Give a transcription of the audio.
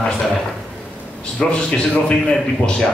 Αριστερά. Συντρόφισσες και σύντροφοι, είναι εντυπωσιακό.